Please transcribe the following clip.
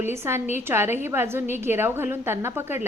पोलिसांनी चारही बाजूंनी घेराव घालून त्यांना पकडलं.